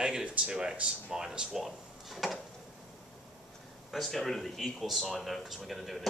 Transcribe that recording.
Negative 2x minus 1. Let's get rid of the equal sign though, because we're going to do an